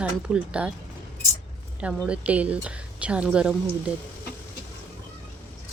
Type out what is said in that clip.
छान फुलतात, त्यामुळे तेल छान गरम होऊ देत.